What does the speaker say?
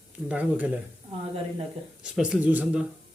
ഉണ്ടാക്കാൻ നോക്കല്ലേ? ആ, കറി ഉണ്ടാക്കുക. സ്പെഷ്യൽ ജ്യൂസ് എന്താ?